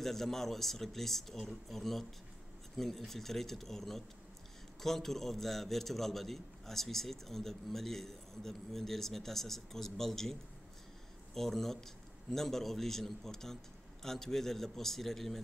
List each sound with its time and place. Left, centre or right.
0.0 s a man's voice: centre
11.3 s a man's voice: centre